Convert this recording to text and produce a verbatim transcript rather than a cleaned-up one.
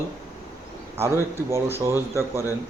আরও একটি বড় সহযোগিতা করেন।